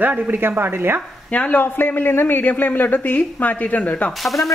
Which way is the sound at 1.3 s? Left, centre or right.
Left.